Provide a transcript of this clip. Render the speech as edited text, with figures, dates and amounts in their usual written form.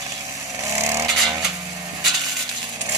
(no speech)